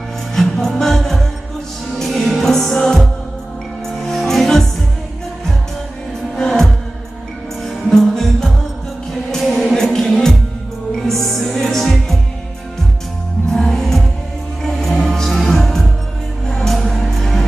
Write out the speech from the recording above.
한 번만 안고 싶었어. 이런 생각하는 날 너는 어떻게 느끼고 있을지. 나의 친구인 널.